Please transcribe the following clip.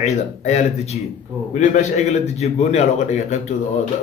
Ciidan ayaa la dejiyey. Weliba meesha ayaga la dejiyey gooniyaa looga dhigay qaybtooda oo.